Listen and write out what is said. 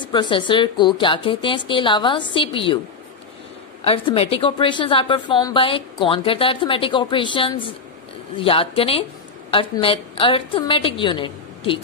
Processor को क्या कहते हैं इसके अलावा? CPU। Arithmetic operations are perform by, कौन करता है अर्थमेटिक ऑपरेशंस? याद करें, अर्थमेटिक यूनिट, ठीक।